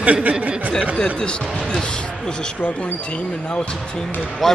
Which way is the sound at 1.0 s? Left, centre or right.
Left.